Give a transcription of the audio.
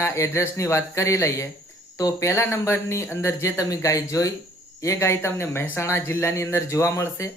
એડ્રેસની વાત કરી લઈએ તો પહેલા નંબરની અંદર જે તમે ગાય જોઈ એ ગાય તમને મહેસાણા જિલ્લાની અંદર જોવા મળશે.